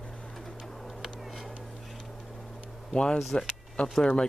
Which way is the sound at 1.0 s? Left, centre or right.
Centre.